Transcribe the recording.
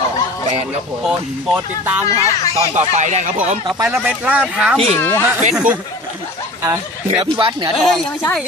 แบนครับผม โปรดติดตามนะครับ ตอนต่อไปได้ครับผม ต่อไปเราไปล่าท้าที่ หมูฮะ เฟซบุ๊กเหนือพิวัฒน์เหนือทอง เฮ้ยไม่ใช่